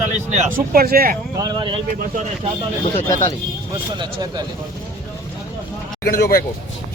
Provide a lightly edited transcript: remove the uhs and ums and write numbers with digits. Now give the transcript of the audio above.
Super છે. 246. 246. ગણજો ભાઈ.